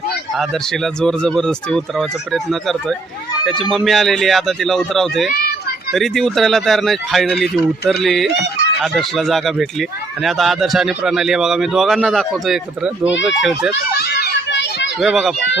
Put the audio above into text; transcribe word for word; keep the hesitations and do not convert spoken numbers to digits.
आदर्शीला जोर जबरदस्ती उतरवायचा प्रयत्न करतोय. त्याची मम्मी आलेली आहे, आता तिला उतरवते, तरी ती उतरायला तयार नाही. फायनली ती उतरली, आदर्शला जागा भेटली. आणि आता आदर्श आणि प्रणाली, हे बघा, मी दोघांना दाखवतो एकत्र, दोघं खेळतात. हे बघा.